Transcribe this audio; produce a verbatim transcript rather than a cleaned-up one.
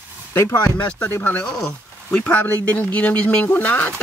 They probably messed up. They probably, oh, we probably didn't give him his mangonada.